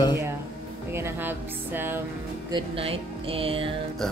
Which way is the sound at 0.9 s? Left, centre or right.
Centre.